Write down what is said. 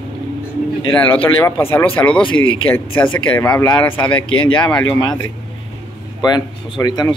Mira, el otro le iba a pasar los saludos y que se hace que va a hablar, sabe a quién, ya valió madre. Bueno, pues ahorita nos